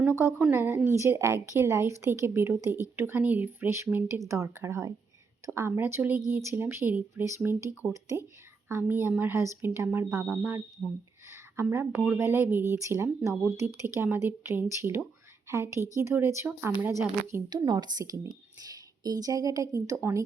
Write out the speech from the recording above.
কখনো কখনো না নিজের একঘেয়ে লাইফ থেকে বেরোতে একটুখানি রিফ্রেশমেন্টের দরকার হয়। তো আমরা চলে গিয়েছিলাম সেই রিফ্রেশমেন্টই করতে। আমি, আমার হাজব্যান্ড, আমার বাবা মা আর বোন। আমরা ভোরবেলায় বেরিয়েছিলাম। নবদ্বীপ থেকে আমাদের ট্রেন ছিল। হ্যাঁ, ঠিকই ধরেছ, আমরা যাব কিন্তু নর্থ সিকিমে। এই জায়গাটা কিন্তু অনেক।